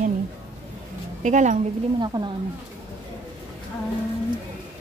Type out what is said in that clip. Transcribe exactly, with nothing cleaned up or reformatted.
Yan eh. Teka lang, bibili muna ako ng ano. Um,